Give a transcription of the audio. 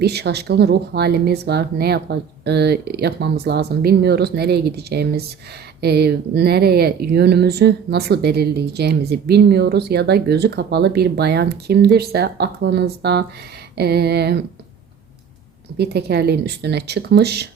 Bir şaşkın ruh halimiz var. Ne yapmamız lazım bilmiyoruz. Nereye gideceğimiz, nereye yönümüzü nasıl belirleyeceğimizi bilmiyoruz. Ya da gözü kapalı bir bayan kimdirse aklınızda bir tekerleğin üstüne çıkmış.